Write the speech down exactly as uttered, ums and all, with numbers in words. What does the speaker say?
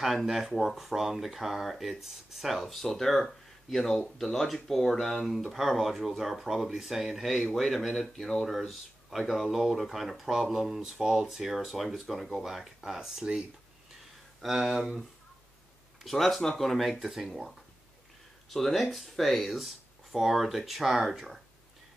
C A N network from the car itself. So they're, you know, the logic board and the power modules are probably saying, hey, wait a minute, you know, there's, I got a load of kind of problems, faults here, so I'm just gonna go back asleep. Um, so that's not gonna make the thing work. So the next phase for the charger